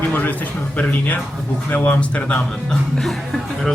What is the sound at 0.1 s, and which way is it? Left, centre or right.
Speech, left.